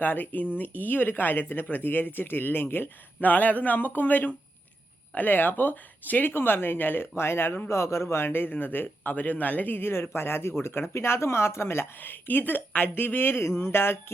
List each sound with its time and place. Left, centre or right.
0.0 s a man's voice: left
3.2 s a man's voice: left
13.6 s a sound: left